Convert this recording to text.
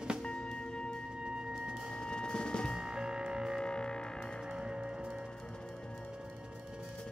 (no speech)